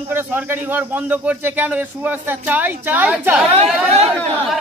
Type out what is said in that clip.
করে সরকারি ঘর বন্ধ করছে কেন? এর সুব্যবস্থা চাই, চাই, চাই।